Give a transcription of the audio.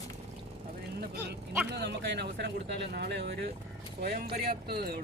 അവരിന്ന് നമുക്കതിന് അവസരം കൊടുത്താലേ നാളെ അവർ സ്വയം പര്യാപ്തത.